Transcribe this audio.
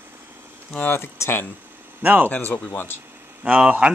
I think 10. No. 10 is what we want. No, I'm